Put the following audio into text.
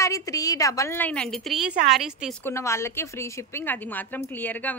399 అండి. 3 శారీస్ తీసుకున్న వాళ్ళకి ఫ్రీ షిప్పింగ్, అది మాత్రం క్లియర్గా.